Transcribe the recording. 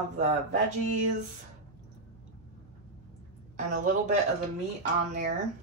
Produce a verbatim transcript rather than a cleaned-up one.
Of the veggies and a little bit of the meat on there.